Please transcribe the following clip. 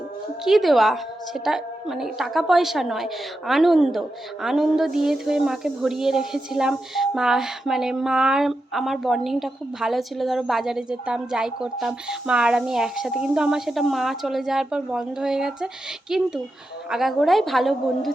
কী দেওয়া সেটা মানে টাকা পয়সা নয়, আনন্দ। আনন্দ দিয়ে থুয়ে মাকে ভরিয়ে রেখেছিলাম। মা মানে মা আমার বন্ডিংটা খুব ভালো ছিল। ধরো বাজারে যেতাম, যাই করতাম, মা আর আমি একসাথে। কিন্তু আমার সেটা মা চলে যাওয়ার পর বন্ধ হয়ে গেছে। কিন্তু আগাগোড়াই ভালো বন্ধু।